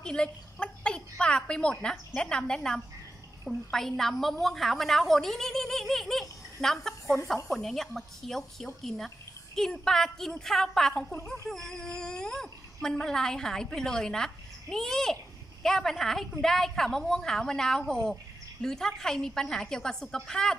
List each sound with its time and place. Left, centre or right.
0.0 s a woman's voice: centre